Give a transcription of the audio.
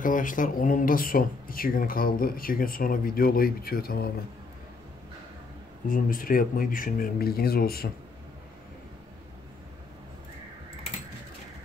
Arkadaşlar onun da son. 2 gün kaldı. 2 gün sonra video olayı bitiyor tamamen. Uzun bir süre yapmayı düşünmüyorum. Bilginiz olsun.